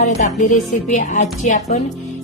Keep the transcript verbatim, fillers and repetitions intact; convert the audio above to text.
आपली रेसिपी आजची आपण.